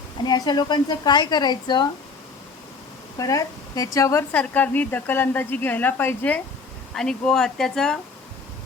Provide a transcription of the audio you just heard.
आणि अशा लोकांचं काय करायचं? परत ह्याच्यावर सरकारने दखलंदाजी घ्यायला पाहिजे आणि गोहत्याचा.